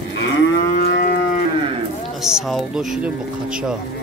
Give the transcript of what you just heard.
Савдо шуда буқача.